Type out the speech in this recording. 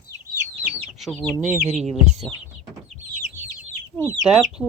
Щоб вони грілися. Ну, тепло.